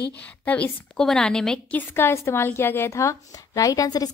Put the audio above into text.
तब इसको बनाने में किसका इस्तेमाल किया गया था? Right answer.